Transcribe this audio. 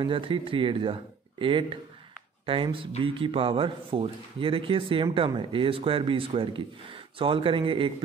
जा 3, 3 8 जा 8 times B की पावर 4। ये देखिए सेम टर्म है ए square B square की। सॉल्व करेंगे 1।